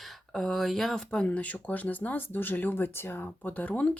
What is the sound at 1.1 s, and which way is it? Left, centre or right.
Speech, centre.